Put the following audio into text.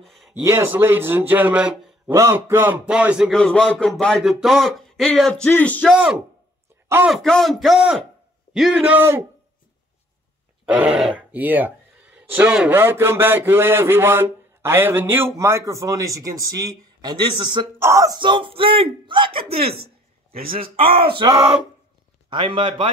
Yes, ladies and gentlemen, welcome, boys and girls, welcome by the Talk EFG show of Kanker, you know. Yeah. So, welcome back, everyone. I have a new microphone, as you can see, and this is an awesome thing. Look at this. This is awesome. I might buy.